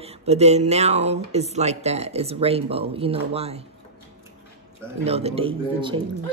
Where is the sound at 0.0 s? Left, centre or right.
Centre.